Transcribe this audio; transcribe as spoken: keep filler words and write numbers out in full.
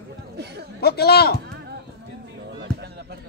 Tóquela.